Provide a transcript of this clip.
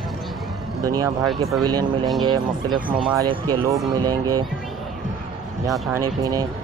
दुनिया भर के पवेलियन मिलेंगे, मुख्तलिफ़ ममालिक के लोग मिलेंगे यहाँ खाने पीने।